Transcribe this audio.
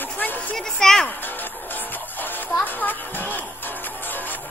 I'm trying to hear the sound. Stop talking.